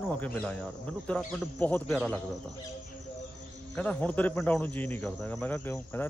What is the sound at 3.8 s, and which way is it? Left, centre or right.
Speech, centre.